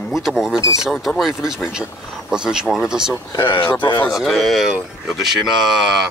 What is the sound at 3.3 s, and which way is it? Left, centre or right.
Speech, left.